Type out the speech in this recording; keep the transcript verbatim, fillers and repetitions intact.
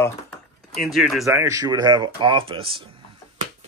Interior designer, she would have office.